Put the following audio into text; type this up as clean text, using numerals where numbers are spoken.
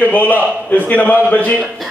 बोला, इसकी नमाज बची।